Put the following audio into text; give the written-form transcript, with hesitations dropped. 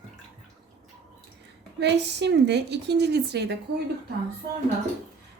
Ve şimdi ikinci litreyi de koyduktan sonra